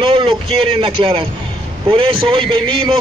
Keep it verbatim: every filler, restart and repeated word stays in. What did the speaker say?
No lo quieren aclarar. Por eso hoy venimos.